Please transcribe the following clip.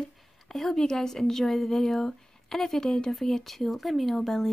I hope you guys enjoyed the video, and if you did, don't forget to let me know by leaving.